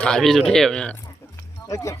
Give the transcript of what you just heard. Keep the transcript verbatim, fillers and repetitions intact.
ถ่ายพี่สุเทพเนี่ย แล้วเก็บ